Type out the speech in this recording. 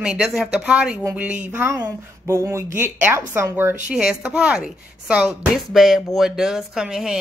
Doesn't have to potty when we leave home, but when we get out somewhere, she has to potty. So this bad boy does come in handy.